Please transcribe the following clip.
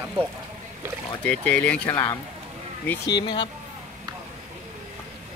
ามบก อ๋อเจเจเลี้ยงฉลาม มีครีมไหมครับ?